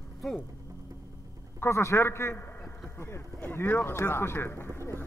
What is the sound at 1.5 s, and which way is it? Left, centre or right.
Speech, left.